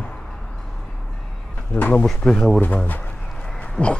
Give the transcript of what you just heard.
Ja znowu szprychę urwałem.